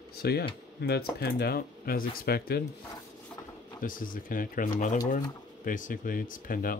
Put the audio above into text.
So yeah, that's penned out as expected. This is the connector on the motherboard. Basically, it's penned out.